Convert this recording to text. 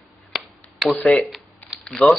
Puse dos.